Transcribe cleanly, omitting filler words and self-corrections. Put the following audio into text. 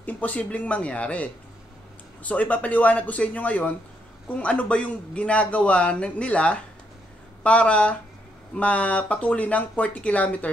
Imposibleng mangyari. So ipapaliwanag ko sa inyo ngayon kung ano ba yung ginagawa nila para mapatuloy ng 40 km.